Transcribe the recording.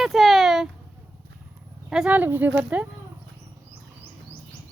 আছে। এই ভিডিও করতে।